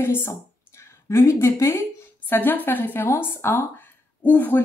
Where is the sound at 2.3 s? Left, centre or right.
Left.